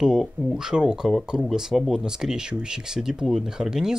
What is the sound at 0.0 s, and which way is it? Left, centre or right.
Speech, centre.